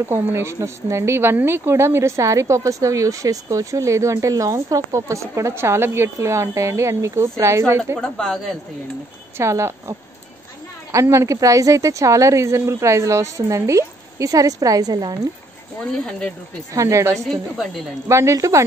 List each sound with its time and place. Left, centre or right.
0.1 s a woman's voice: right
8.0 s speech: centre
9.4 s a woman's voice: right
15.8 s speech: centre
16.7 s a woman's voice: right